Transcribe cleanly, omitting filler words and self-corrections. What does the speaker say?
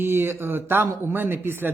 І там у мене після.